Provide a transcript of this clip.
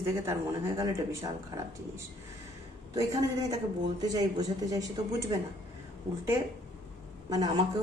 দেখে তার মনে হয়ে গেল এটা বিশাল খারাপ জিনিস। তো এখানে যদি আমি তাকে বলতে যাই, বোঝাতে যাই, সে তো বুঝবে না, উল্টে মানে আমাকেও।